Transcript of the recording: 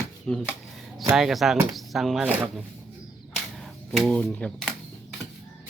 ทรายก็สั่งมาแล้วครับนี่ ปูนครับ